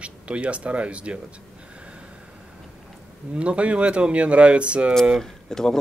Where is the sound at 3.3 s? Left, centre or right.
Right.